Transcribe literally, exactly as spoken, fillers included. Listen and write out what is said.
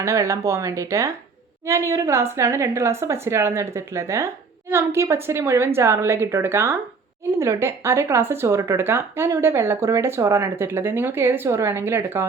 വെള്ളം പോകാൻ വേണ്ടിയിട്ട്. ഞാൻ ഈ ഒരു ഗ്ലാസ്സിലാണ് രണ്ട് ഗ്ലാസ് പച്ചരി അളന്നെടുത്തിട്ടുള്ളത്. ഇനി നമുക്ക് ഈ പച്ചരി മുഴുവൻ ജാറിലേക്ക് ഇട്ട് കൊടുക്കാം. ഇനി ഇതിലോട്ട് അര ഗ്ലാസ് ചോറിട്ട് കൊടുക്കാം. ഞാനിവിടെ വെള്ളക്കുറുവയുടെ ചോറാണ് എടുത്തിട്ടുള്ളത്. നിങ്ങൾക്ക് ഏത് ചോറ് വേണമെങ്കിലും എടുക്കാം.